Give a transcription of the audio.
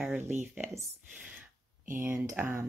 Leaf is. And